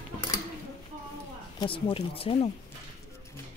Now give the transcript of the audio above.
Посмотрим цену.